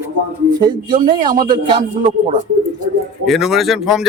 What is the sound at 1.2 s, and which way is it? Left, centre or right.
Speech, centre.